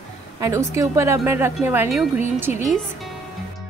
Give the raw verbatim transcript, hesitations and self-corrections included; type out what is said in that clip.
And उसके ऊपर अब मैं रखने वाली हूँ ग्रीन चिलीज़।